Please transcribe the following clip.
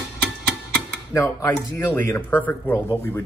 Now, ideally, in a perfect world, what we would